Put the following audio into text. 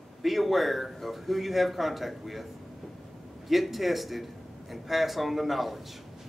Be aware of who you have contact with, get tested, and pass on the knowledge.